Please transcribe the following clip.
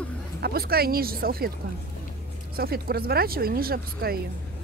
Опускай ниже салфетку. Салфетку разворачивай, ниже опускай ее.